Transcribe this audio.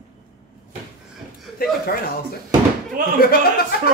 Take your turn, Alistair. Well, I'm gonna.